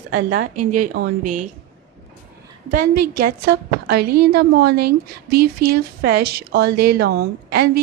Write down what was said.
Allah in their own way. When we get up early in the morning, we feel fresh all day long and we